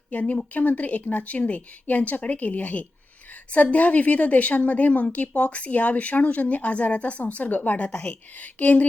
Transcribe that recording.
यांनी मुख्यमंत्री एकनाथ शिंदे यांच्याकडे केली आहे. सध्या विविध देशांमध्ये मंकी पॉक्स या विषाणूजन्य आजाराचा संसर्ग वाढत आहे. केंद्रीय.